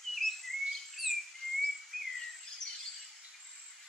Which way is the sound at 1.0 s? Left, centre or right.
Centre.